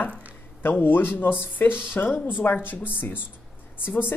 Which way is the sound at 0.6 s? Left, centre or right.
Left.